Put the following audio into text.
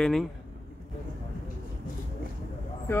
Training. Ja.